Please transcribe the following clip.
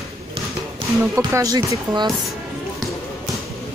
Ну, покажите класс.